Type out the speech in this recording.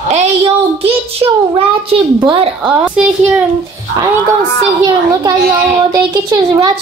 Hey, yo, get your ratchet butt up. Sit here and I ain't gonna sit here and look at y'all all day. Get your ratchet.